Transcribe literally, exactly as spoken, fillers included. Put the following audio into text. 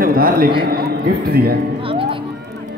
उधार लेके गिफ्ट दिया है।